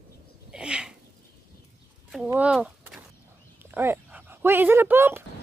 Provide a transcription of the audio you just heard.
Whoa. All right. Wait, is it a bump?